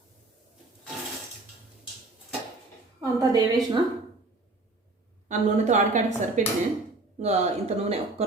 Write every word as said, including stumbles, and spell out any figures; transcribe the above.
అంతా దేవేసిన ఆ నూనెతో ఆడికాడికి సరిపెట్టినా. ఇంకా ఇంత నూనె ఒక్క.